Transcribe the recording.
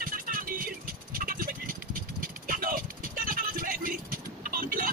I got to break free. Got no, got the power to break free. I fall in love.